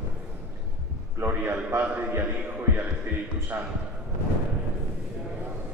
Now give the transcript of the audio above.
Gloria al Padre, y al Hijo, y al Espíritu Santo.